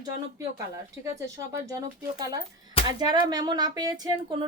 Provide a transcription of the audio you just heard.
জনপ্রিয় কালার, ঠিক আছে, সবার জনপ্রিয় কালার। আর যারা মেমো না পেয়েছেন কোনো।